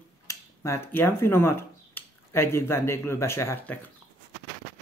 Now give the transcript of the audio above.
Mert ilyen finomat egyik vendéglőbe se ettek.